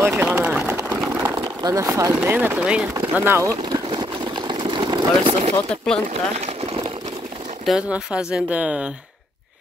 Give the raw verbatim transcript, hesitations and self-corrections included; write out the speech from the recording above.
Soja lá na, lá na fazenda também, né? Lá na outra. Agora só falta plantar. Tanto na fazenda.